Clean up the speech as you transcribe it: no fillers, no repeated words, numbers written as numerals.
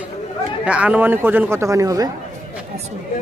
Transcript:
হ্যাঁ, আনুমানিক ওজন কতখানি হবে?